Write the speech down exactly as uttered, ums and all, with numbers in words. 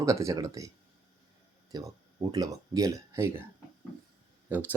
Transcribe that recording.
का त्याच्याकडं ते ते बघ, उठलं बघ, गेलं आहे का? हे बघ.